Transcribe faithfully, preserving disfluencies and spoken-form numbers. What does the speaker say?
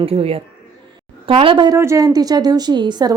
घेऊयात. काळभैरव जयंतीच्या दिवशी सर्व.